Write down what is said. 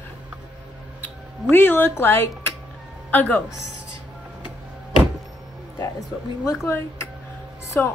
We look like a ghost. That is what we look like. So